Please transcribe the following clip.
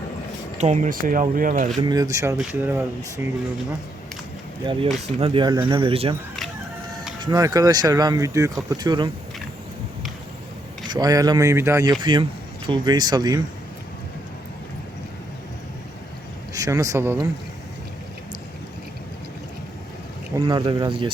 Tomris'e yavruya verdim. Bir de dışarıdakilere verdim, Sungurlarına. Diğer yarısını da diğerlerine vereceğim. Şimdi arkadaşlar ben videoyu kapatıyorum. Şu ayarlamayı bir daha yapayım. Tulga'yı salayım. Şanı salalım. Onlar da biraz geç.